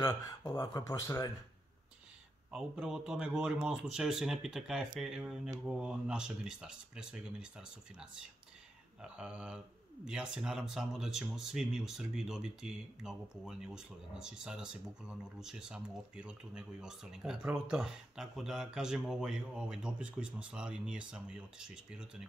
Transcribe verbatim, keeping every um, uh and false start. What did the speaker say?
Ovakva postrojenja? Pa upravo o tome govorimo, u ovom slučaju se ne pita K F W, nego naše ministarstvo, pre svega Ministarstvo finansija. Ja se nadam samo da ćemo svi mi u Srbiji dobiti mnogo povoljnije uslove. Znači, sada se bukvalno ne odlučuje samo o Pirotu, nego i o ostalim gradovima. Upravo to. Tako da, kažem, ovaj, ovaj dopis koji smo slali nije samo i otišao iz Pirota, nego